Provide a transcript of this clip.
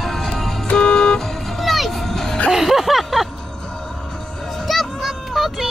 Nice. Stop the puppy.